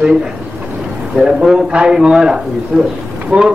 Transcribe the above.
这个无开悟的人为主，无。